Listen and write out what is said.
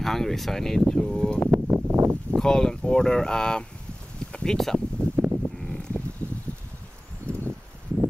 Hungry, so I need to call and order a pizza.